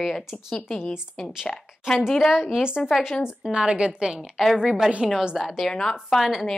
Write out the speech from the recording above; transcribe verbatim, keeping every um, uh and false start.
To keep the yeast in check. Candida, yeast infections, not a good thing. Everybody knows that. They are not fun and they